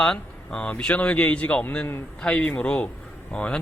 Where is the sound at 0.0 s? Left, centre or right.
Centre.